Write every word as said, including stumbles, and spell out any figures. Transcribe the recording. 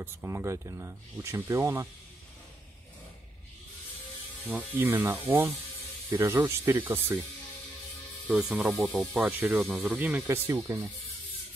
Вспомогательная у чемпиона. Но именно он пережил четыре косы. То есть он работал поочередно с другими косилками.